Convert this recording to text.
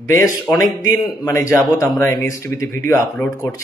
বেশ অনেকদিন মানে যাবত আমরা এমএস টিভিতে ভিডিও আপলোড করছি।